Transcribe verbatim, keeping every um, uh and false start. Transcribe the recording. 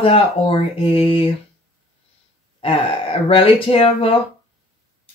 Or a, a relative.